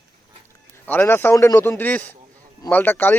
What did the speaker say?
আরেনা সাউন্ডের নতুন 30 মালটা কালি।